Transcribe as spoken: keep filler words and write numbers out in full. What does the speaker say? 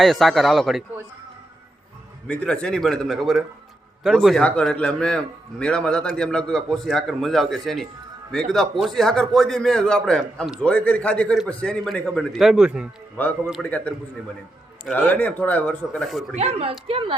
આ સાકર હાલો ઘડીક. મિત્ર, શેની બને તમને ખબર હે? તરબૂચ. પોસી હાકર. એટલે અમે મેળામાં જતા ને એમ લાગતું કે આ પોસી હાકર મજા આવતી શેની. મેં કીધું આ પોસી હાકર કોઈ દી મેં આપણે આમ જોઈ કરી ખાધી ખરી, પણ શેની બને ખબર નથી. તરબૂચની. હવે ખબર પડી કે આ તરબૂચની બને. એટલે હવે નહીં, એમ થોડા વર્ષો પહેલા ખબર પડી ગઈ. કેમ કેમ?